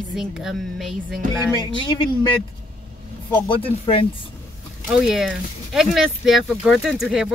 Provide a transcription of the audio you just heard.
Amazing, amazing lunch. We even met forgotten friends. Oh yeah, Agnes, they are forgotten to her.